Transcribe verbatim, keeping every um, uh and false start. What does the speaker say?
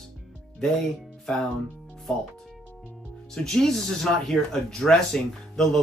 They found fault. So Jesus is not here addressing the